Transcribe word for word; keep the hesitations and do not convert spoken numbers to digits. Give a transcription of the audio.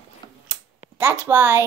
That's why.